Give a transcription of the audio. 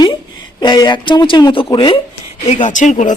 প্রায় 1 চামচের মতো করে এই গাছের গোড়া।